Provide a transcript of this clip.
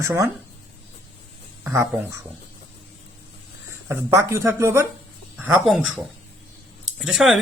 সমান হাফ অংশ, আর বাকিও থাকলো আবার হাফ অংশ। এটা স্বাভাবিক।